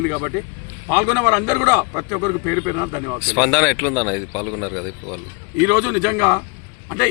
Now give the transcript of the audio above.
కాబట్టి పాల్గొన్న వారందరూ కూడా ప్రతి ఒక్కరికి పేరు పేరున ధన్యవాదాలు. స్పందన ఎట్లుందన్న? ఇది పాల్గొన్నారు కదా ఇప్పుడు వాళ్ళు. ఈ రోజు నిజంగా అంటే.